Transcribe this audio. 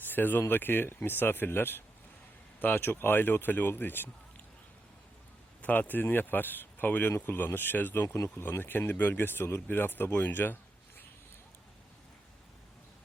Sezondaki misafirler daha çok aile oteli olduğu için tatilini yapar, pavilyonu kullanır, şezlongunu kullanır, kendi bölgesi olur. Bir hafta boyunca.